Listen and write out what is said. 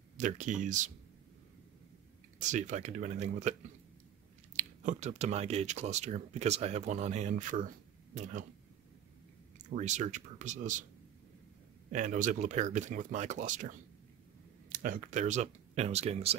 Their keys. See if I could do anything with it. Hooked up to my gauge cluster because I have one on hand for, you know, research purposes. And I was able to pair everything with my cluster. I hooked theirs up and I was getting the same.